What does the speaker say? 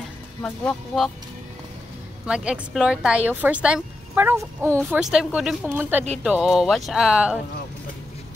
Mag-walk-walk. Mag-explore tayo. First time, parang, oh, first time ko din pumunta dito. Oh, watch out.